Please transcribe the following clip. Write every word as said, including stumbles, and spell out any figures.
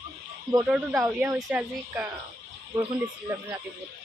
বতৰটো ডাৱৰীয়া হৈছে আজি, কা- বৰষুণ দিছিলে মানে ৰাতিপুৱা।